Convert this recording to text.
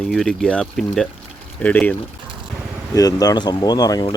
ഈ ഒരു ഗ്യാപ്പിന്റെ ഇടയിൽ നിന്ന്. ഇതെന്താണ് സംഭവം എന്ന് അറിഞ്ഞുകൊണ്ട്.